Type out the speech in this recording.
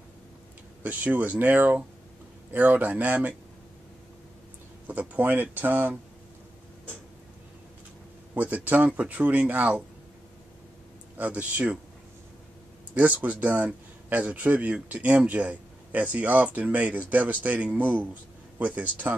The shoe is narrow, aerodynamic, with a pointed tongue, with the tongue protruding out of the shoe. This was done as a tribute to MJ, as he often made his devastating moves with his tongue.